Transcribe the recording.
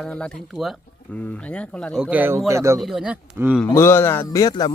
Là thính túa. Ừ. Đấy nhá, không là ok, được. Đi được nhá. Ừ, mưa là biết là.